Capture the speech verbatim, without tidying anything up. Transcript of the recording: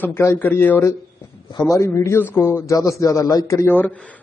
Subscribe करिए और हमारी वीडियोस को ज़्यादा से ज़्यादा लाइक करिए और।